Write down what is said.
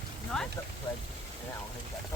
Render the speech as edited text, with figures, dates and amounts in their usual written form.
No? It's up pledge now.